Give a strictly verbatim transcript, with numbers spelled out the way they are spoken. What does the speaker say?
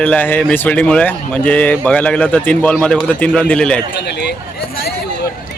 आहे मिस फिल्डिंगमुळे. म्हणजे बघायला गेलं तर तीन बॉलमध्ये फक्त तीन रन दिलेले आहेत.